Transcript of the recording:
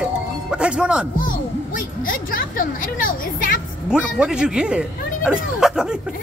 What the heck's going on? Whoa, wait, I dropped them. I don't know. Is that What did you get? I don't even know.